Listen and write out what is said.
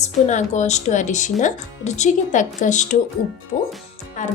Spoon ಆಗುವಷ್ಟು ಅರಿಶಿನ, ರುಚಿಗೆ ತಕ್ಕಷ್ಟು ಉಪ್ಪು.